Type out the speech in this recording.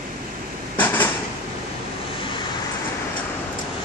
(no speech)